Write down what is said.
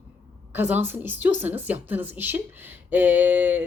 Kazansın istiyorsanız yaptığınız işin.